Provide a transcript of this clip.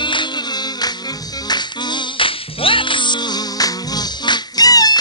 What?